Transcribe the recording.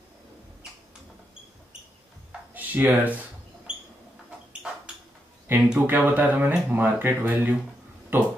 shares into क्या बताया था मैंने, मार्केट वैल्यू। तो